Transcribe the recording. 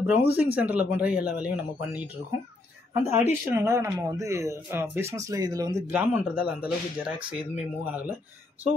Browsing சென்டரில் பண்ணுற எல்லா வேலையும் நம்ம பண்ணிகிட்டு இருக்கோம். அந்த அடிஷ்னலாக நம்ம வந்து பிஸ்னஸில் இதில் வந்து கிராமன்றதால் அந்தளவுக்கு ஜெராக்ஸ் எதுவுமே மூவ் ஆகலை. ஸோ.